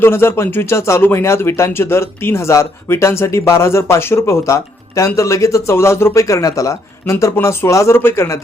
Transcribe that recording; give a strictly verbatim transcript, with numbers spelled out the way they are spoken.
दोन हजार पंचवीसच्या चालू महिन्यात विटांचे दर तीन हजार विटांसाठी बारा हजार पाचशे रुपये होता. त्यानंतर लगेच चौदा हजार रुपये करण्यात आला. नंतर पुन्हा सोळा हजार रुपये करण्यात.